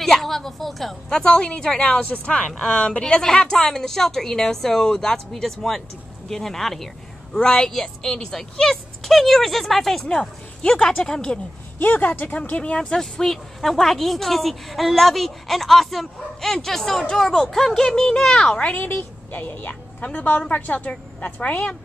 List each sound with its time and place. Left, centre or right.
0.0 s a woman's voice: centre
1.1 s a woman's voice: centre
1.8 s a woman's voice: left; by 10.0 s centre
10.0 s a woman's voice: centre
11.8 s a woman's voice: left
12.7 s a woman's voice: centre
18.9 s a woman's voice: left